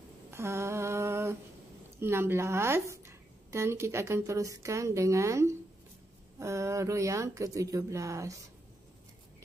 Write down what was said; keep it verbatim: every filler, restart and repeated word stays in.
uh, enam belas dan kita akan teruskan dengan uh, row yang ke tujuh belas.